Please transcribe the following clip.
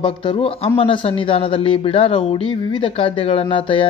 ಭಕ್ತರು ಅಮ್ಮನ ಸನ್ನಿಧಾನದಲ್ಲಿ ಬಿಡಾರ ಹೂಡಿ ವಿವಿಧ ಖಾದ್ಯಗಳನ್ನು ತಯಾರಿಸಿ.